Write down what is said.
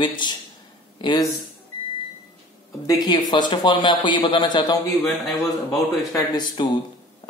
Which is, अब देखिए, first of all मैं आपको ये बताना चाहता हूं कि when I was about to extract this tooth,